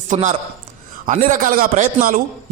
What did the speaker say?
అన్ని రకాలుగా ప్రయత్నాలు.